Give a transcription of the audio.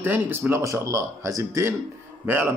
تاني بسم الله ما شاء الله، هزيمتين ما يعلم.